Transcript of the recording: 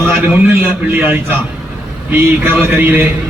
റമദാന്റെ മുന്നിലുള്ള വെള്ളിയാഴ്ച ഈ കേരളക്കരയിലെ.